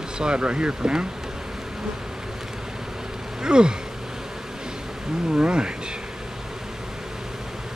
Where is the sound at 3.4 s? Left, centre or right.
Centre.